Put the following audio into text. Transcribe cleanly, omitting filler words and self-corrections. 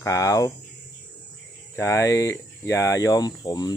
ขาว ใช้ยาย้อมผม